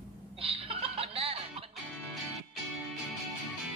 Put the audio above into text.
Benar.